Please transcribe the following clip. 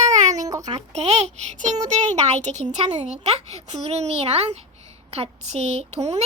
나는 것 같아. 친구들, 나 이제 괜찮으니까 구름이랑 같이 동네.